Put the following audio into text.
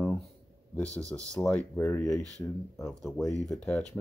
This is a slight variation of the wave attachment.